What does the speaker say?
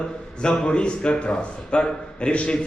Запорізька траса. Так? Рішиться.